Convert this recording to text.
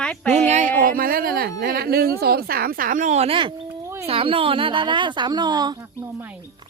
นู่นไงออกมาแล้วน่ะนั่นน่ะหนึ่งสองสามสามหน่อนะ สามหน่อนะดาดาสามหน่อ ผักหน่อใหม่